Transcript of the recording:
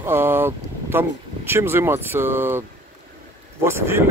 А там чим займатися? У вас вільний